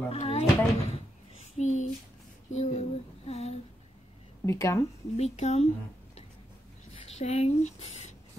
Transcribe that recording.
I see you have become friends.